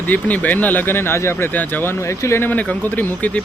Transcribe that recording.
દીપની બહેનના લગ્ન અને આજે આપણે ત્યાં જવાનું. એકચ્યુઅલી એને મને કંકોત્રી મૂકી હતી.